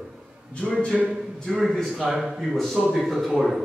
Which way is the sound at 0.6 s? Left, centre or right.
Centre.